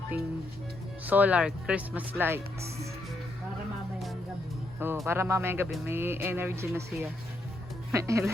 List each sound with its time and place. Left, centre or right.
1.0 s speech: centre
4.8 s speech: centre